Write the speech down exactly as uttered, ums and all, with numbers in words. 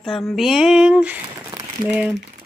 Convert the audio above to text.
También, vean.